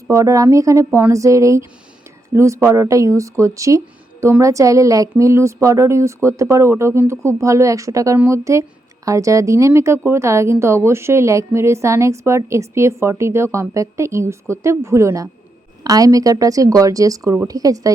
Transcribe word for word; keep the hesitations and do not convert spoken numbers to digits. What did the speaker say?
Powder. আমি এখানে পন্ডসের এই লুজ পাউডারটা ইউজ করছি। তোমরা চাইলে ল্যাকমের loose powder use করতে পারো, ওটাও কিন্তু খুব ভালো একশো টাকার মধ্যে। আর যারা দিনে মেকআপ করবে তারা কিন্তু অবশ্যই ল্যাকমের ওই সান expert SPF forty দেওয়া কম্প্যাক্টটা ইউজ করতে ভুলো না। আই মেকআপটা আজকে গর্জিয়াস করবো, ঠিক আছে? তাই।